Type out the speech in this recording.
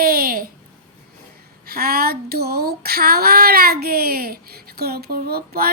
হাত ধো খাওয়ার আগে। এখন পড়বো।